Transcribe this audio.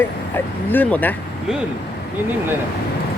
ลื่นหมดนะ ลื่นนี่นิ่มเลยเนี่ย